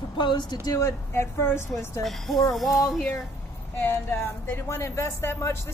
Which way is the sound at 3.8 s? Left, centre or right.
Left.